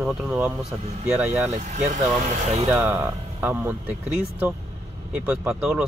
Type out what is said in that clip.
Nosotros nos vamos a desviar allá a la izquierda, vamos a ir a Montecristo. Y pues para todos los